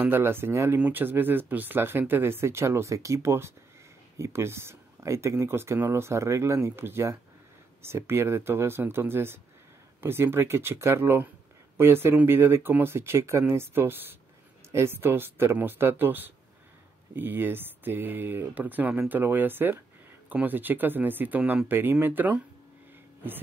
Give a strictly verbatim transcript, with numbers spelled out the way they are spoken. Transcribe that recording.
Manda la señal y muchas veces pues la gente desecha los equipos y pues hay técnicos que no los arreglan y pues ya se pierde todo eso. Entonces pues siempre hay que checarlo. Voy a hacer un video de cómo se checan estos, estos termostatos y este próximamente lo voy a hacer. Cómo se checa, se necesita un amperímetro y se